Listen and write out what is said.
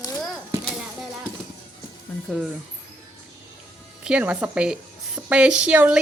อ ได้แล้วได้แล้ว มันคือ เขียนว่า special.